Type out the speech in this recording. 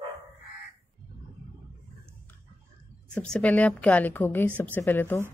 सबसे पहले आप क्या लिखोगे? सबसे पहले तो